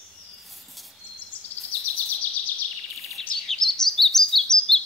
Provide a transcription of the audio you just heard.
(no speech)